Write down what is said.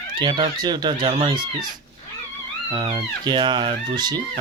কেয়াটা হচ্ছে ওটা German spitz, কেয়া ব্রুসি।